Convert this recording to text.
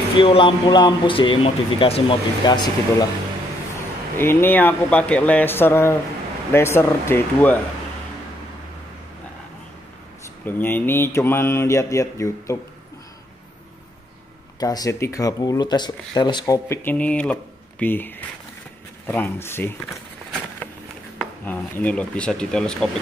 Review lampu-lampu sih, modifikasi-modifikasi gitulah. Ini aku pakai laser D2. Nah, sebelumnya ini cuman lihat-lihat YouTube. KZ30 teleskopik ini lebih terang sih. Nah, ini loh bisa di teleskopik.